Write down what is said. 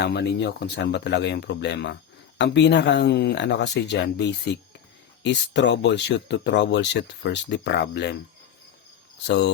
Ninyo kung saan ba talaga yung problema. Ang pinakang ano kasi dyan, basic, is troubleshoot, to troubleshoot first the problem. So,